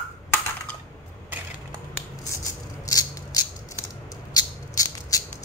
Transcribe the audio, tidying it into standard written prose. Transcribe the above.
(no speech)